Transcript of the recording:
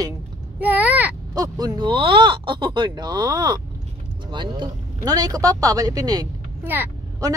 Nak. Oh, nak. Oh, nak. Macam mana tu? Nak ikut papa balik Penang? Nak. Oh, nak.